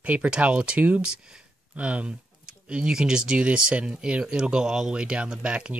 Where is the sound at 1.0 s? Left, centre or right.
Centre.